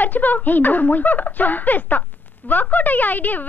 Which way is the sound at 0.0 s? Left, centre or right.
Left.